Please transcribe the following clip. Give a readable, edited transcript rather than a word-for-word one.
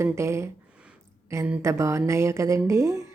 అంటే ఎంత బాగున్నాయో కదండి.